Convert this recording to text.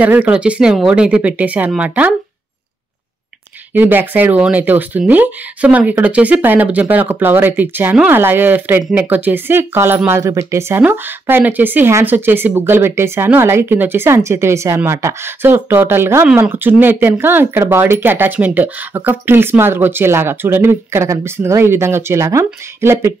ఇక్కడ వచ్చేసి నేను ఓన్ అయితే పెట్టేసాను అనమాట. ఇది back side own అయితే వస్తుంది. సో మనకి ఇక్కడ వచ్చేసి పైన భుజం పైన ఒక ఫ్లవర్ అయితే ఇచ్చాను. అలాగే ఫ్రంట్ నెక్ వచ్చేసి కాలర్ మాదిరి పెట్టేశాను. పైన వచ్చేసి హ్యాండ్స్ వచ్చేసి బుగ్గలు పెట్టేశాను. అలాగే కింద వచ్చేసి అంచు అయితే వేసాను అనమాట. సో టోటల్ గా మనకు చున్నీ అయితే కనుక ఇక్కడ బాడీకి అటాచ్మెంట్ ఒక ఫ్రిల్స్ మాదిరిగా వచ్చేలాగా చూడండి, మీకు ఇక్కడ కనిపిస్తుంది కదా, ఈ విధంగా వచ్చేలాగా ఇలా పెట్టి.